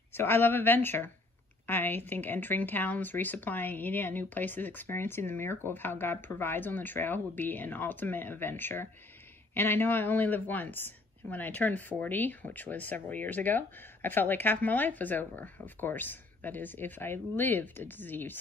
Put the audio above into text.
So I love adventure. I think entering towns, resupplying, eating at new places, experiencing the miracle of how God provides on the trail would be an ultimate adventure. And I know I only live once. And when I turned 40, which was several years ago, I felt like half my life was over. Of course, that is if I lived a disease.